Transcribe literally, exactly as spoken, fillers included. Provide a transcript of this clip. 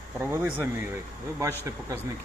Провели заміри. Ви бачите показники.